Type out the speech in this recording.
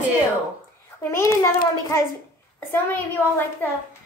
Two. We made another one because so many of you all like the